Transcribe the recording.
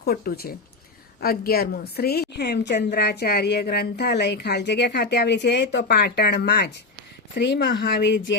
ખોટું છે. 11મું, શ્રી હેમચંદ્રાચાર્ય ગ્રંથાલય ખાલી જગ્યા ખાતે આવેલી છે, તો પાટણમાં જ. શ્રી મહાવીર.